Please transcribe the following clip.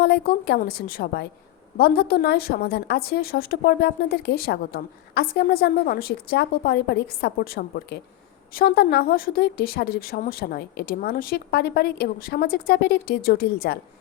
আলাইকুম, কেমন আছেন সবাই? বন্ধ্যাত্ব নয়, সমাধান আছে ষষ্ঠ পর্বে আপনাদেরকে স্বাগতম। আজকে আমরা জানব মানসিক চাপ ও পারিবারিক সাপোর্ট সম্পর্কে। সন্তান না হওয়া শুধু একটি শারীরিক সমস্যা নয়, এটি মানসিক, পারিবারিক এবং সামাজিক চাপের একটি জটিল জাল।